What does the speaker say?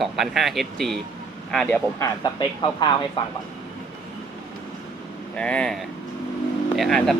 2005 HG เดี๋ยวผมอ่านสเปคคร่าวๆให้ฟังก่อน เดี๋ยวอ่านส